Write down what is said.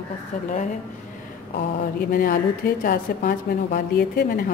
बस चल रहा है। और ये मैंने आलू थे 4 से 5 मैंने उबाल लिए थे, मैंने।